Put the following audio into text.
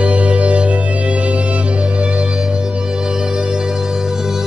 (no speech)